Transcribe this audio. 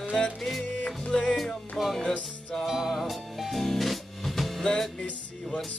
Let me play among the stars. Let me see what's